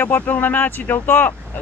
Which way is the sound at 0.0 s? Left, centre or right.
Left.